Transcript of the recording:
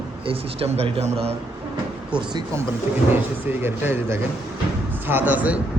এই সিস্টেম গাড়িটা আমরা করছি, কোম্পানি থেকে নিয়ে এসেছি এই গাড়িটা। এই যে দেখেন ছাদ আছে।